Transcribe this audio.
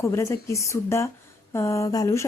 खोबऱ्याचा किससुद्धा घालू शकता.